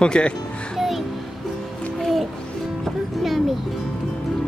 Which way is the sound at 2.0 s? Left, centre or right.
Centre.